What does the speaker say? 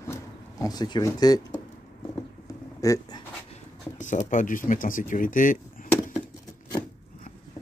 En sécurité. Et ça n'a pas dû se mettre en sécurité.